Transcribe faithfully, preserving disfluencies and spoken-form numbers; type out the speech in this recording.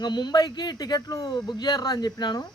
ఇంకా ముంబైకి టికెట్లు బుక్ చేయర్రా అని చెప్పినాను.